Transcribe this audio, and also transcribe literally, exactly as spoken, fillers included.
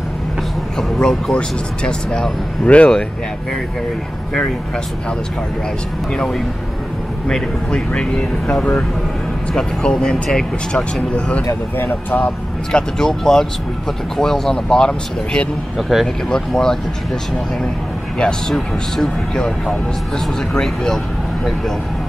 A couple road courses to test it out. Really? Yeah, very, very, very impressed with how this car drives. You know, we made a complete radiator cover. It's got the cold intake, which tucks into the hood. Have the vent up top. It's got the dual plugs. We put the coils on the bottom so they're hidden. Okay. Make it look more like the traditional Hemi. Yeah, super, super killer car. This, this was a great build. Great build.